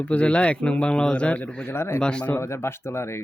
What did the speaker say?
উপজেলা, ১ নং বাংলা বাজার উপজেলার ১ নং বাংলা বাজার বাঁশতলার।